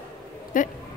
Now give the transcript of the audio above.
네.